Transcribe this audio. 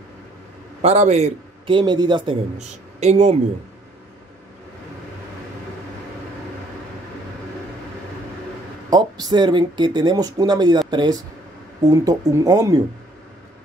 Para ver qué medidas tenemos en ohmio. Observen que tenemos una medida 3.1 ohmio.